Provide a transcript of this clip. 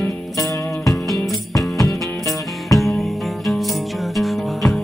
You begin to see just why.